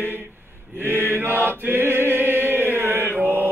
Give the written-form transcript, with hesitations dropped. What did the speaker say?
И на тие.